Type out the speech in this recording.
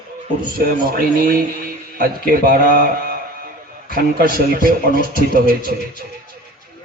উরসে মুঈনী আজকে বারা খানকা শরীফে অনুষ্ঠিত হয়েছে।